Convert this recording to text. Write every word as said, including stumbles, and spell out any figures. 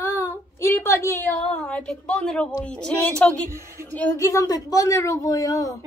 일 번이에요. 아니, 백 번으로 보이지. 왜 저기, 여기선 백 번으로 보여.